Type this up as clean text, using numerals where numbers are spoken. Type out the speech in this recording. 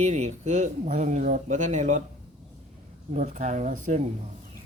นี่คือ บ่ทันได้ลด บ่ทันได้ลด ลดข้างละเส้นบ่